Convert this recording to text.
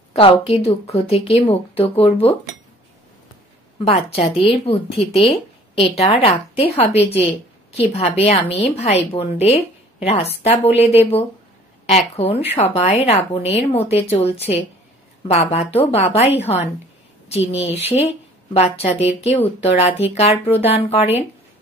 কাউকে দুঃখ থেকে মুক্ত করব। বাচ্চাদের বুদ্ধিতে এটা রাখতে হবে যে কিভাবে আমি ভাই বোনদের রাস্তা বলে দেব। এখন সবাই রাবণের মতে চলছে। বাবা তো বাবাই হন, যিনি এসে বাচ্চাদেরকে উত্তরাধিকার প্রদান করেন।